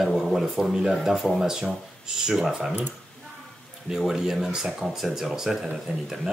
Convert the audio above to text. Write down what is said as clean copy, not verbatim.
وهو le formulaire d'information sur la famille اللي هو l'IMM 5707، هذا ثاني درناه.